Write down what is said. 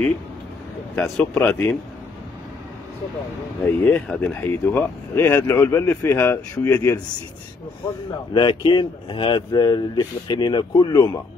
تاع سوبرادين. اييه غادي نحيدوها، غير هاد العلبة اللي فيها شوية ديال الزيت، لكن هاد اللي في القنينه كله ماء.